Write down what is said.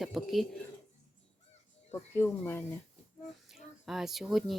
Поки у мене. А сьогодні.